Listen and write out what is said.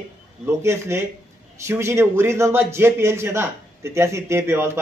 लोकेसले शिवजीने ओरिजिनल मा जे पेल छे ना ते त्यासनी ते पेवाल.